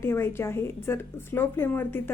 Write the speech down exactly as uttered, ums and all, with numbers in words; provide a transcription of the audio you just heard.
ठेवायचे आहे. जर स्लो फ्लेमवरती.